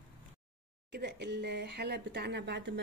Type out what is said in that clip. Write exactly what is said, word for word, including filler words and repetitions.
كده الحلق بتاعنا بعد ما.